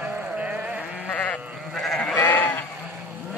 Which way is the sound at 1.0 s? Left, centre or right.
Left.